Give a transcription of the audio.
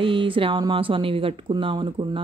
ఈ శ్రావణ మాసం ఇవి కట్టుకుందాం అనుకున్నా.